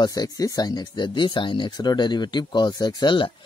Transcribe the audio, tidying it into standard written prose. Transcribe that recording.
Cos x is sin x. ଯଦି sin x ର derivative cos x ହେଲା।